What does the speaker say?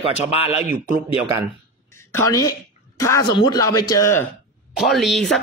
กว่าชาวบ้านแล้วอยู่กลุ่มเดียวกัน คราวนี้ถ้าสมมุติเราไปเจอพ่อลีสัก